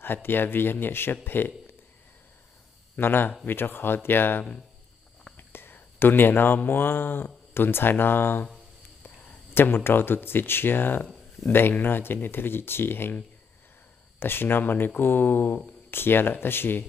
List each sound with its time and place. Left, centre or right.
0.0 s speech: left
3.0 s speech: left
5.5 s speech: left
11.4 s speech: centre
11.7 s speech: left
14.2 s speech: left